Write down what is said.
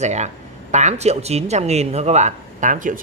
Rẻ 8.900.000 thôi các bạn, 8 triệu.